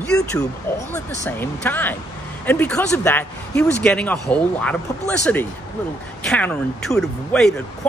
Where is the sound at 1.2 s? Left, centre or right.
Centre.